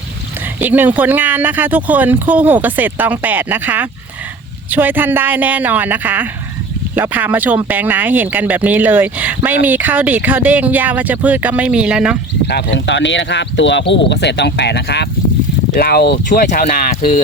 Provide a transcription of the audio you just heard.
อีกหนึ่งผลงานนะคะ ทุกคนคู่หูเกษตรตองแปดนะคะ ช่วยท่านได้แน่นอนนะคะ เราพามาชมแปลงนาให้เห็นกันแบบนี้เลย ไม่มีข้าวดีดข้าวเด้งหญ้าวัชพืชก็ไม่มีแล้วเนาะ ครับผมตอนนี้นะครับตัวคู่หูเกษตรตองแปดนะครับ เราช่วยชาวนาคือ